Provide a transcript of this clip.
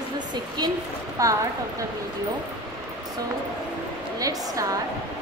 This is the second part of the video. So let's start.